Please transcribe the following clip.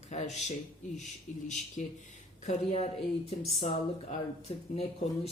Her şey, iş, ilişki, kariyer, eğitim, sağlık, artık ne konuysa.